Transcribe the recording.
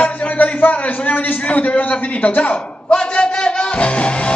Siamo i Colin Farrell, suoniamo 10 minuti, abbiamo già finito. Ciao!